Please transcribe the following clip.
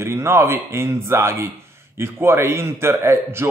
Rinnovi e Inzaghi. Il cuore Inter è